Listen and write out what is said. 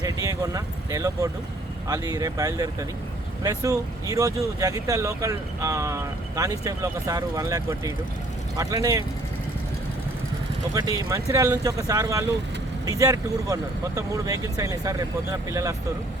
ZDI కొన్న yellow board, అది రేపు బయలుదేరుతుంది. ప్లస్ ఈరోజు జగిత్యాల లోకల్ కానిస్టేబుల్ ఒకసారి 1 lakh కొట్టిండు. అట్లనే ఒకటి మంచిర్యాల నుంచి ఒకసారి వాళ్ళు డిజైర్ టూర్ కొన్నారు. మొత్తం 3 వెహికల్స్ అయినాయి సార్. రేపు పొద్దున పిల్లలు వస్తారు.